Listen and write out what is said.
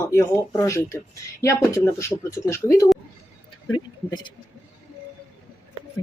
Його прожити. Я потім напишу про цю книжку відгук. 3, 10.